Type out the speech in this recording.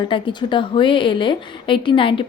কিছুটা হয়ে এলে 80-90।